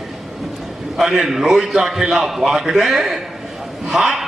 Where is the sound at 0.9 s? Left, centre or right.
Centre.